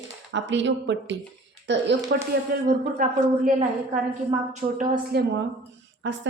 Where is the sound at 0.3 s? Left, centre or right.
Right.